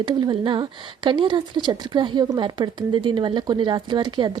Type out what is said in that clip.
కేతువుల వలన కన్యా రాశిలో చతుర్గ్రహ యోగం ఏర్పడుతుంది. దీనివల్ల కొన్ని రాశుల వారికి.